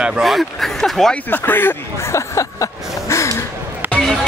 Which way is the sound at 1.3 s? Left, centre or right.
Left.